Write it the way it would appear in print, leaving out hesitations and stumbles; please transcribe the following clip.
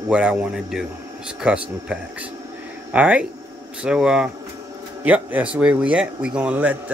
What I want to do is custom packs. All right, so yep, that's where we at. We gonna let